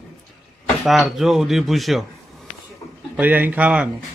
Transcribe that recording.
તાર જો ઉદી ભૂસ્યો, પછી અહીં ખાવાનું.